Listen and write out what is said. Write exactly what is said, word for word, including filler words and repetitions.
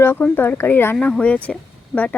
রকম তরকারি রান্না হয়েছে, বাট।